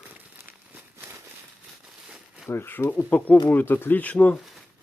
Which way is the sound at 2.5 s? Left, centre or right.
Left.